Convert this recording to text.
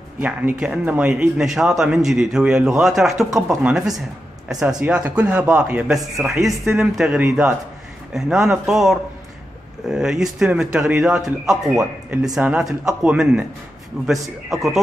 يعني كأنما يعيد نشاطه من جديد. هو لغاته راح تبقى ببطنه نفسها، اساسياته كلها باقية، بس راح يستلم تغريدات. هنا الطور يستلم التغريدات الأقوى، اللسانات الأقوى منه. بس اكو طور.